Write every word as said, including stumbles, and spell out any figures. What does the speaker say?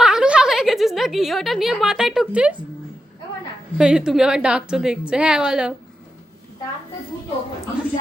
পাগলা হয়ে গেছিস নাকি? ওটা নিয়ে মাথায় ঠুকছিস? এই যে তুমি আমার ডাকছো, দেখছো। হ্যাঁ বলো।